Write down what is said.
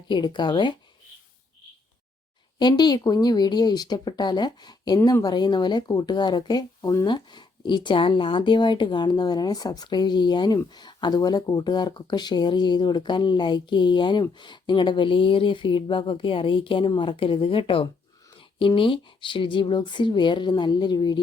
എടുക്കാവേ. എന്റെ ഈ കുഞ്ഞു വീഡിയോ ഇഷ്ടപ്പെട്ടാൽ എന്നും പറയുന്ന പോലെ കൂട്ടുകാരൊക്കെ ഒന്ന് ഈ ചാനൽ ആദ്യമായിട്ട് കാണുന്നവരാണ് സബ്സ്ക്രൈബ് ചെയ്യാനും അതുപോലെ കൂട്ടുകാർക്കൊക്കെ ഷെയർ ചെയ്ത് കൊടുക്കാനും ലൈക്ക് ചെയ്യാനും നിങ്ങളുടെ വിലയേറിയ ഫീഡ്ബാക്കൊക്കെ അറിയിക്കാനും മറക്കരുത് കേട്ടോ. ഇനി ഷിൽജി ബ്ലോഗ്സിൽ വേറൊരു നല്ലൊരു വീഡിയോ.